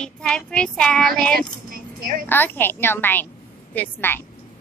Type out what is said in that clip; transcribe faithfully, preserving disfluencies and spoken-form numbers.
Time for salad. Okay, no, mine. This mine.